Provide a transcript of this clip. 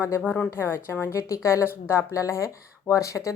मध्ये भरून ठेवायचे, म्हणजे टिकायलासुद्धा आपल्याला हे वर्ष ते.